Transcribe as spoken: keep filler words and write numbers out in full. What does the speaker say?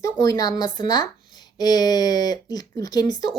Oynanmasına, e, ülkemizde.